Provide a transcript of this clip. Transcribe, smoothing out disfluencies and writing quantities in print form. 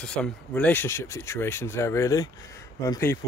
To some relationship situations there really, when people